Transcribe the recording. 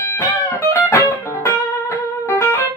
(no speech)